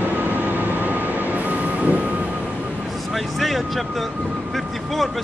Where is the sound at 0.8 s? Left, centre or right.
Right.